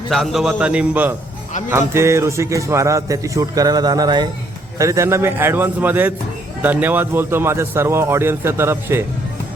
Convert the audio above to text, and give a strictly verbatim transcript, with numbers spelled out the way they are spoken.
चांदोबाचा निंब. आमचे ऋषिकेश महाराज त्याची शूट करायला जाणार आहे, तरी त्यांना मी ॲडव्हान्समध्येच धन्यवाद बोलतो माझ्या सर्व ऑडियन्सच्या तरफसे.